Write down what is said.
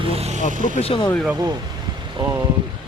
아, 프로페셔널이라고.